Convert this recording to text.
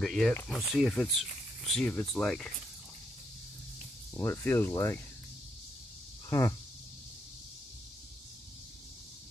It yet. We'll see if it's like what it feels like. Huh.